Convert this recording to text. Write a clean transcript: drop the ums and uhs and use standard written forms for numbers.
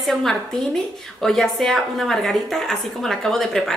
Sea un martini o ya sea una margarita, así como la acabo de preparar.